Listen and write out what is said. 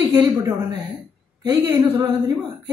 கேள்விப்பட்ட உடனே கைகை என்ன சொல்லுவாங்க தெரியுமா?